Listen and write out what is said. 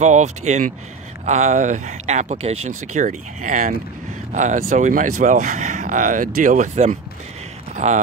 Involved in application security, and so we might as well deal with them.